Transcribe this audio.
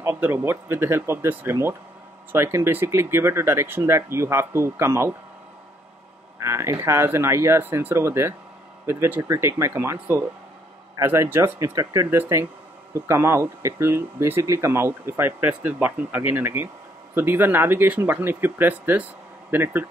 Of the robot with the help of this remote. So I can basically give it a direction that you have to come out. It has an IR sensor over there with which it will take my command. So as I just instructed this thing to come out, it will basically come out if I press this button again and again. So these are navigation button. If you press this, then it will